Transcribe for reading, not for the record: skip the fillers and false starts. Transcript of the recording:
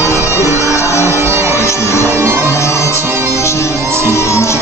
On the porch with a long-haired torch and it seems.